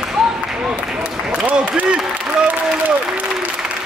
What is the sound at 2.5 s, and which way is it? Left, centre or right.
Applause, right.